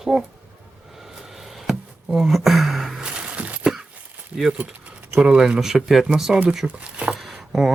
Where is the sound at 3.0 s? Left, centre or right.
Centre.